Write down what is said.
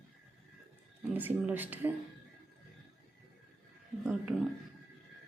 நல்லா சிம்மில் வச்சுட்டு உருட்டணும்.